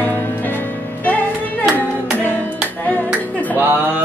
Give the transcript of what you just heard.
Wow!